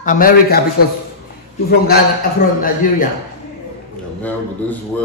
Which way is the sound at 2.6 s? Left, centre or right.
Left.